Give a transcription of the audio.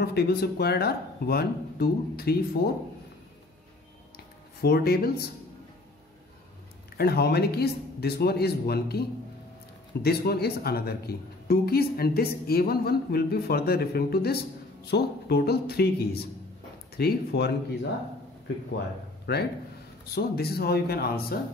Of tables required are 1, 2, 3, 4, 4 tables. And how many keys? This one is one key, this one is another key, two keys, and this A11 will be further referring to this. So total 3 keys, 3 foreign keys are required, right? So this is how you can answer.